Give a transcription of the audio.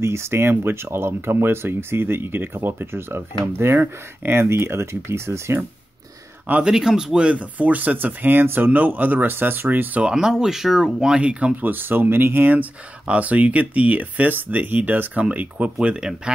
The stand, which all of them come with, so you can see that you get a couple of pictures of him there, and the other two pieces here. Then he comes with four sets of hands, so no other accessories. So I'm not really sure why he comes with so many hands. So you get the fist that he does come equipped with and